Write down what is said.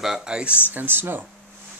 About ice and snow.